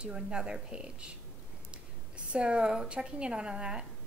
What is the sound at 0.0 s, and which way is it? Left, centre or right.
A woman's voice, centre.